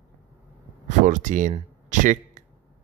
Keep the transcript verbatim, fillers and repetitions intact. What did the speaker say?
fourteen check.